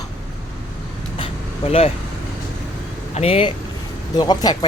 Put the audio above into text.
เปิดเลย อันนี้ดูครบแท็กไป